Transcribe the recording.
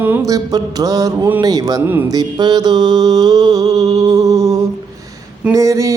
வந்து பற்றார் உன்னை வந்திப்பதோ நெறி.